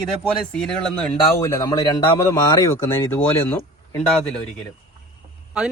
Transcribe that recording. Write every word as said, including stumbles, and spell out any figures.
ഇതേപോലെ സീലുകളൊന്നും ഉണ്ടാവില്ല. നമ്മൾ രണ്ടാമത് മാറി വെക്കുന്നതിന് ഇതുപോലെയൊന്നും ഉണ്ടാകത്തില്ല ഒരിക്കലും.